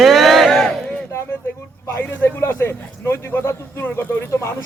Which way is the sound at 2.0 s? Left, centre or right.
Left.